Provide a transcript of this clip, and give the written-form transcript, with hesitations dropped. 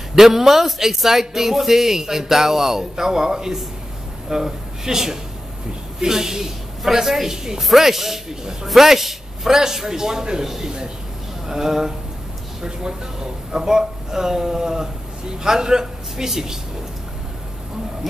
The most exciting thing in Tawau. In Tawau is fish. Fish. Fresh fish. Fresh. Fresh. Fresh fish. Fresh water or About 100 species.